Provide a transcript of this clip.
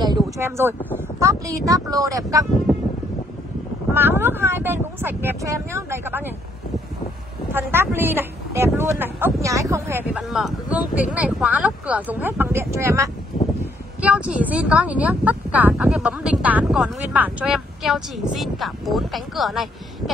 Đầy đủ cho em rồi. Táp ly táp lô đẹp căng. Máng nước hai bên cũng sạch đẹp cho em nhá. Đây các bác nhỉ. Phần táp ly này đẹp luôn này, ốc nhái không hề bị vặn mở, gương kính này, khóa lốc cửa dùng hết bằng điện cho em ạ. Keo chỉ zin các bác nhìn nhé, tất cả các cái bấm đinh tán còn nguyên bản cho em. Keo chỉ zin cả bốn cánh cửa này.